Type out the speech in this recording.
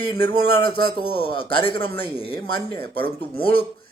निर्मूलनाचा तो कार्यक्रम नाही आहे, हे मान्य आहे, परंतु मूळ